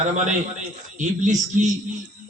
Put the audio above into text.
তার মানে ইবলিস কি?